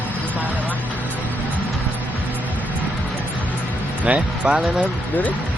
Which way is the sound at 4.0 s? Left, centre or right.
Right.